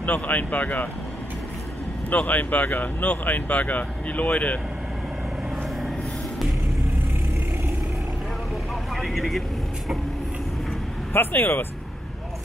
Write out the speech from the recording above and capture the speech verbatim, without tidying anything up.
Noch ein Bagger. Noch ein Bagger. Noch ein Bagger. Die Leute. Geht, geht, geht. Passt nicht, oder was?